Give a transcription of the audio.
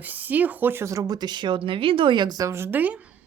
Всі хочу зробити ще одне відео, як завжди.